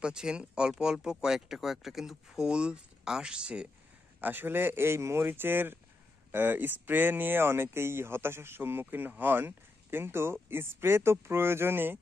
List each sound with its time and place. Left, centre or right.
0.0 s speech: centre
4.2 s speech: right